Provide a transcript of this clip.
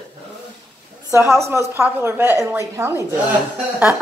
So how's the most popular vet in Lake County doing?